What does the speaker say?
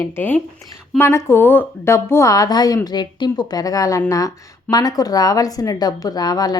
అంటే మనకు డబ్బు ఆదాయం రెట్టింపు పెరగాలన్నా, మనకు రావాల్సిన డబ్బు రావాలన్నా.